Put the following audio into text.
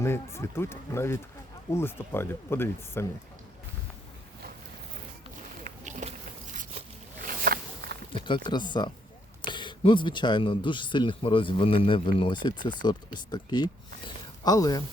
Вони цвітуть навіть у листопаді. Подивіться самі. Яка краса. Ну, звичайно, дуже сильних морозів вони не виносять. Це сорт ось такий. Але